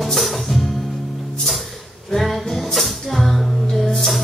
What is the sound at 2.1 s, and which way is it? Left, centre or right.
Music, centre.